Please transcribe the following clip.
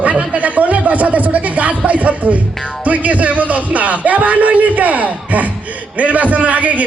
হারামজাদা কোনে গসা দেশ ওটাকে গাছ পাইছ তুই? তুই কিছু বুঝস না। এবার নইলি কে? নির্বাচনের আগে কি?